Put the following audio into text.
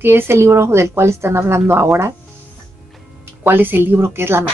¿Qué es el libro del cual están hablando ahora? ¿Cuál es el libro que es la